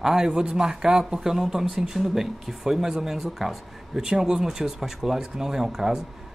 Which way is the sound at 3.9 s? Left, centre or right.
Centre.